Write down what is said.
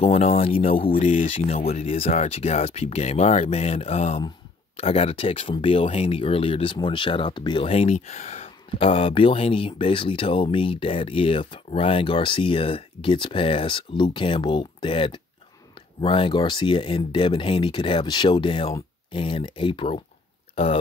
Going on? You know who it is. You know what it is. All right, you guys, peep game. All right, man. I got a text from Bill Haney earlier this morning. Shout out to Bill Haney. Bill Haney basically told me that if Ryan Garcia gets past Luke Campbell, that Ryan Garcia and Devin Haney could have a showdown in April of